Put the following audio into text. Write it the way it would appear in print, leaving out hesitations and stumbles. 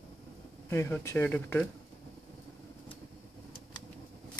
এই হচ্ছে অ্যাডাপ্টার।